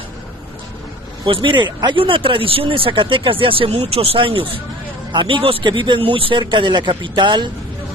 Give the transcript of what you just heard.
Pues mire, hay una tradición en Zacatecas de hace muchos años. Amigos que viven muy cerca de la capital.